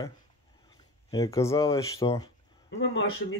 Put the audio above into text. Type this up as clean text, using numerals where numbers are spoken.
И оказалось, что Мы машем.